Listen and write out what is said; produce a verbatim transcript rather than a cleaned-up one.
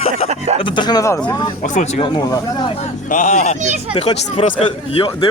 Это трошки назад. Максимчик, ну да. А, ти хочеш просто. Йо,